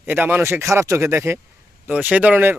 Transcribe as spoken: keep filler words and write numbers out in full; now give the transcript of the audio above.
এটা মানুষের খারাপ চোখে দেখে। তো সেই ধরনের।